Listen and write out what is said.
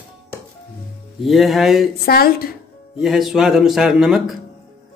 ये है साल्ट, ये है स्वाद अनुसार नमक।